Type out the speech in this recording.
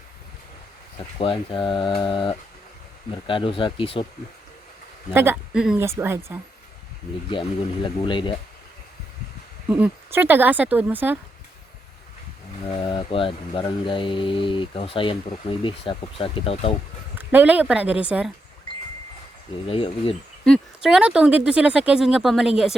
Sa kuan, sa merkado sa Quezon. Na Taga, yes, go ahead, sir. Maligya mo gun sila gulay dia. Sir, taga asa tuod mo, sir? Kuan, Barangay Kahusayan, Purok 9, sakop sa Kitaotao. Layo-layo pa na diri, sir. Layo pa gyud. Sir, ano tong didto sila sa Quezon nga pamaligya, sir?